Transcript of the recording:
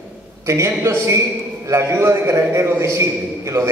Teniendo sí la ayuda de Carabineros de Chile, que los